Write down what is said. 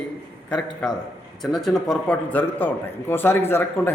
Correct కాదు. చిన్న చిన్న పొరపాట్లు జరుగుతూ ఉంటాయి. ఇంకోసారికి జరగకుండా.